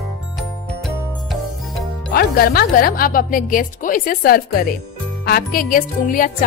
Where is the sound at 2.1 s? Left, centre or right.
Left.